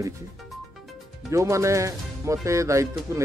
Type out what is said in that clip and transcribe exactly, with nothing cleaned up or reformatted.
ମିଳିଛି। ଯେଉଁମାନେ ମୋତେ ଦାୟିତ୍ୱକୁ।